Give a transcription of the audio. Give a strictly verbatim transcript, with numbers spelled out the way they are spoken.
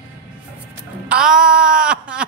Ah!